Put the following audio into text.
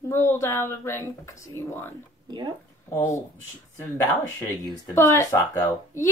Rolled out of the ring because he won. Yep. Well, Finn Balor should have used the Mr. Socko.